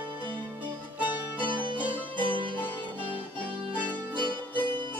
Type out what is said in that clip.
(no speech)